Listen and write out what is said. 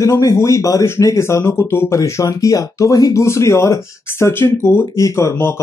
दिनों में हुई बारिश ने किसानों को तो परेशान किया, तो वहीं दूसरी ओर सचिन को एक और मौका।